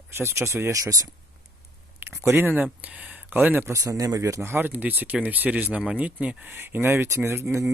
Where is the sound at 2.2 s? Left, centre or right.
Right.